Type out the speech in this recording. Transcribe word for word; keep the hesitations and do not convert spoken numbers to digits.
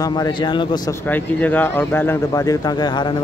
हमारे चैनल को सब्सक्राइब कीजिएगा और बेल आइकन दबा दीजिएगा ताकि हर आने।